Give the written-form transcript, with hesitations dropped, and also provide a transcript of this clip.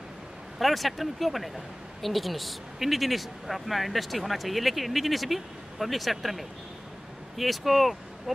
Private sector में क्यों बनेगा? इंडिजिनस अपना इंडस्ट्री होना चाहिए, लेकिन इंडिजिनस भी पब्लिक सेक्टर में। ये इसको।